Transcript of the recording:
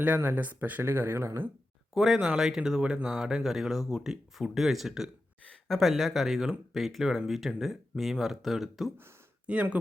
എല്ലാം നല്ല സ്പെഷ്യൽ കറികളാണ്. കുറേ നാളായിട്ടുണ്ട് ഇതുപോലെ നാടൻ കറികളൊക്കെ കൂട്ടി ഫുഡ് കഴിച്ചിട്ട്. അപ്പോൾ എല്ലാ കറികളും പ്ലേറ്റിൽ വിളമ്പിയിട്ടുണ്ട്. മീൻ വറുത്തെടുത്തു. ഇനി നമുക്ക്